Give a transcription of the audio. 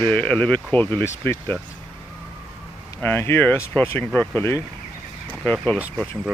A little bit cold will split that. And here, sprouting broccoli, purple sprouting broccoli.